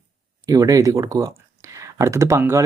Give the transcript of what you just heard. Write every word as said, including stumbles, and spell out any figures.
ഇവിടെ എഴുതി കൊടുക്കുക. അടുത്തത് പങ്കാളി.